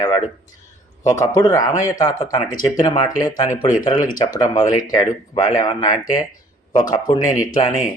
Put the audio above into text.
ఒకప్పుడు రామయ్య తాత తనకు చెప్పిన మాటలే తను ఇప్పుడు ఇతరులకి చెప్పడం మొదలెట్టాడు. వాళ్ళు ఏమన్నా అంటే ఒకప్పుడు నేను ఇట్లానే.